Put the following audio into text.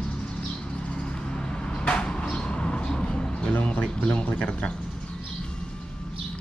Belum clicker truck.